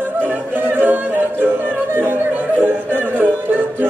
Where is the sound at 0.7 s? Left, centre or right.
Right.